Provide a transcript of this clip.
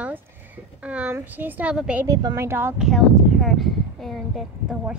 She used to have a baby, but my dog killed her and bit the horse.